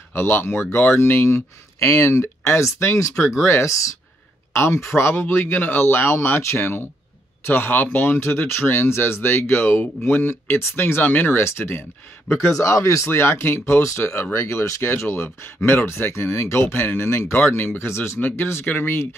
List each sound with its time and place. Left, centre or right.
0.1 s speech: left